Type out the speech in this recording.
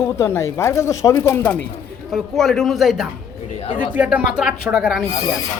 কবুতর নাই বাইরের কাছে তো সবই কম দামি, তবে কোয়ালিটি অনুযায়ী দাম। এই যে পেয়ারটা মাত্র 800 টাকা রানিং পেয়ার।